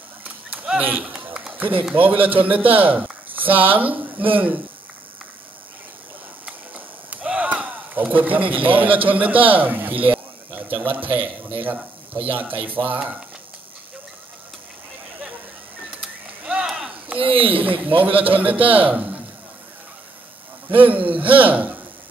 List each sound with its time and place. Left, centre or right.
0.2 s a sound: right
0.7 s a man's voice: right
1.0 s run: centre
2.0 s a man's voice: right
6.4 s a sound: right
7.3 s a man's voice: right
16.6 s a sound: centre
17.1 s a man's voice: right
20.7 s a man's voice: right